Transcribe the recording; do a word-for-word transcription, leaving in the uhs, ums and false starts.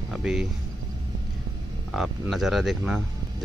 अभी आप नज़ारा देखना।